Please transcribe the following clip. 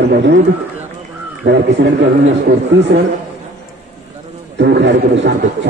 मौजूद, बगैर किसी रन के अभी स्कोर 30 रन, 2 खिलाड़ी के नुकसान पे।